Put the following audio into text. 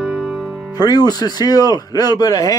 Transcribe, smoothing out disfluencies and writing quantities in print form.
For you, Cecile, a little bit of